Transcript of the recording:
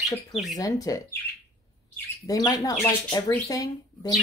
To present it. They might not like everything. They